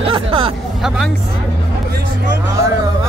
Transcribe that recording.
Ich hab Angst.